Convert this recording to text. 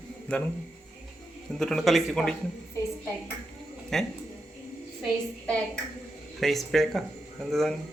എന്താണ്, എന്തിട്ടാണ് കലക്കിക്കൊണ്ടിരിക്കുന്നത്? Face pack. ഏ? Face pack. Face പാക്കാ? എന്ത് സാധനം?